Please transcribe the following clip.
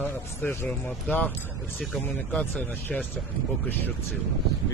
Обстежуємо дах, всі комунікації, на щастя, поки що цілі.